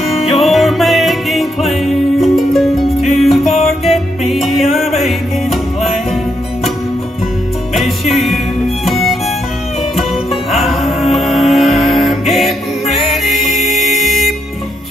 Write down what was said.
You're making plans to forget me, I'm making plans to miss you. I'm getting ready.